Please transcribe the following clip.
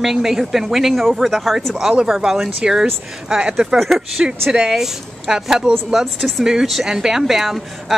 They have been winning over the hearts of all of our volunteers at the photo shoot today. Pebbles loves to smooch, and Bam Bam